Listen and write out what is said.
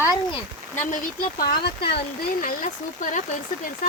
பாருங்க, நம்ம வீட்டில் பாவக்காய் வந்து நல்லா சூப்பராக பெருசு பெருசாக.